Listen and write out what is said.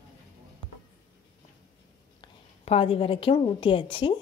பாதி வரைக்கும் ஊற்றியாச்சு.